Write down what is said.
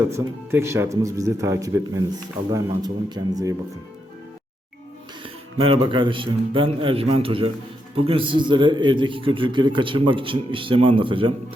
Atın. Tek şartımız bizi takip etmeniz. Allah'a emanet olun, kendinize iyi bakın. Merhaba kardeşlerim, ben Ercüment Hoca. Bugün sizlere evdeki kötülükleri kaçırmak için işlemi anlatacağım.